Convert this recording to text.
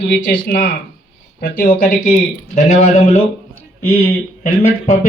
చేసిన ప్రతి ఒక్కరికి ధన్యవాదములు. ఈ హెల్మెట్ పంపిణీ.